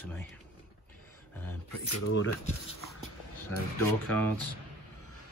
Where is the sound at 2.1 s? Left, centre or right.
Left.